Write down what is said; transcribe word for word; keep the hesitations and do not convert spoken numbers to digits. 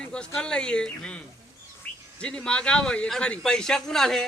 Cos કરી લઈએ, જેની માગ આવે એ ખરી. પૈસા કોના લે?